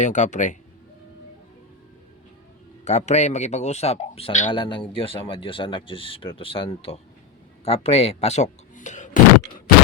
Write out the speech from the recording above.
Yung kapre. Kapre, makipag-usap sa ngalan ng Diyos Ama, Diyos Anak, Diyos Espiritu Santo. Kapre, pasok.